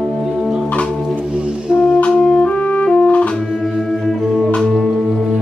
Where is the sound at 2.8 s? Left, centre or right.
Left.